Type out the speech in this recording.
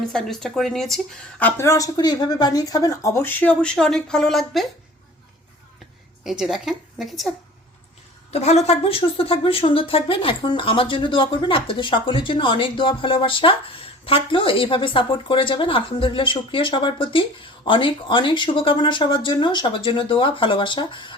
স্যান্ডউইচটা করে নিয়েছি। আপনারা আশা করি এভাবে বানিয়ে খাবেন, অবশ্যই অবশ্যই অনেক ভালো লাগবে। এই যে দেখেন, দেখেছেন তো? ভালো থাকবেন, সুস্থ থাকবেন, সুন্দর থাকবেন। এখন আমার জন্য দোয়া করবেন, আপনাদের সকলের জন্য অনেক দোয়া ভালোবাসা থাকলেও এইভাবে সাপোর্ট করে যাবেন। আলহামদুলিল্লাহ, শুক্রিয়া সবার প্রতি, অনেক অনেক শুভকামনা সবার জন্য, সবার জন্য দোয়া ভালোবাসা।